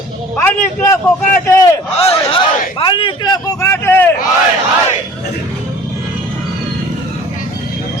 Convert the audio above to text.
Manikrao Kokate, Manikrao Kokate.